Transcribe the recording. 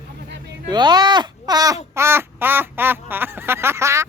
Ah!